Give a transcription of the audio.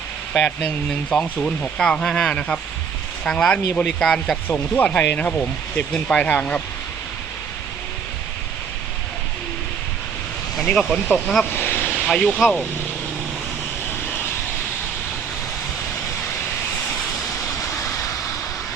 811206955 นะครับ ทางร้านมีบริการจัดส่งทั่วไทยนะครับผมเก็บเงินปลายทางครับ วันนี้ก็ฝนตกนะครับ พายุเข้า